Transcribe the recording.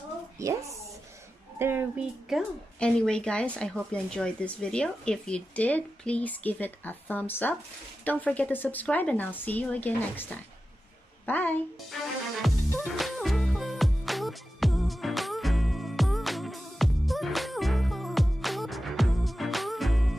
Yes, there we go. Anyway, guys, I hope you enjoyed this video. If you did, please give it a thumbs up. Don't forget to subscribe, and I'll see you again next time. Bye!